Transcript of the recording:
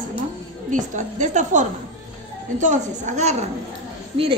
¿No? Listo, de esta forma. Entonces, agarran. Miren.